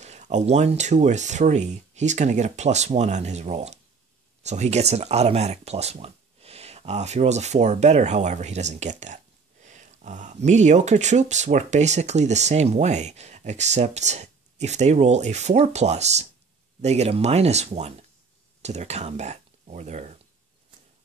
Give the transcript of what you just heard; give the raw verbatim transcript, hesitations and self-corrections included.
A one, two, or three, he's gonna get a plus one on his roll. So he gets an automatic plus one. Uh, if he rolls a four or better, however, he doesn't get that. Uh, mediocre troops work basically the same way, except if they roll a four plus, they get a minus one to their combat or their